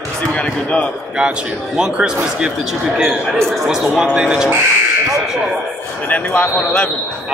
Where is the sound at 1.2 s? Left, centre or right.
Centre.